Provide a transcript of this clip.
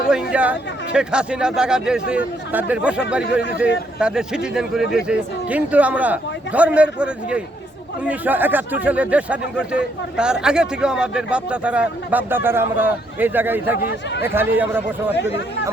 রোহিঙ্গা শেখ হাসিনা জায়গা দিয়েছে, তাদের বসত বাড়ি করে দিয়েছে, তাদের সিটিজেন করে দিয়েছে। কিন্তু আমরা ধর্মের পরে দিকে 1971 সালে দেশ স্বাধীন করছে, তার আগে থেকেও আমাদের বাপদাদারা আমরা এই জায়গায় থাকি, এখানেই আমরা বসবাস করি।